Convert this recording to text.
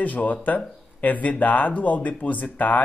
É vedado ao depositário.